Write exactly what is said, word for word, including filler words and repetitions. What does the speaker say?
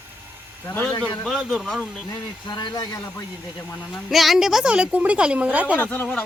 बळच धरून बळच धरून आणून नाही. नाही नाही, चरायला गेला पाहिजे त्याच्या मनानं. नाही, अंडे बसवले कोंबडी खाली मग राहते ना. चला वडा.